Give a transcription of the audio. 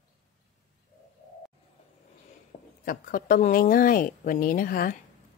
กับข้าวต้มง่ายๆวันนี้นะคะ